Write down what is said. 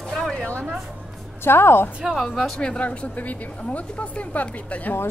Zdravo, Jelena. Ćao! Ćao, baš mi je drago što te vidim. A mogu ti postavim par pitanja?